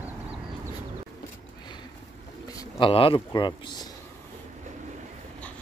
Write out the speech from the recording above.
A lot of crabs.